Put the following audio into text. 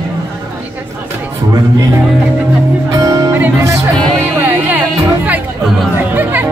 For when you I didn't realise where you were. Yeah, I was like,